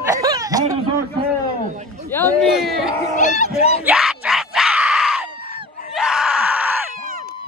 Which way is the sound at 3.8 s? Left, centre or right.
Centre.